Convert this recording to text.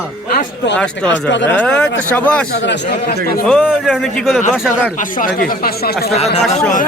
8,000। এই তো সাবাস। ও যেখানে কি করলো 10,000 নাকি? 8,500।